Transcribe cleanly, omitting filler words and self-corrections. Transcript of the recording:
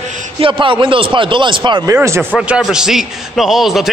You got power windows, power door lights, power mirrors, your front driver's seat, no holes, no.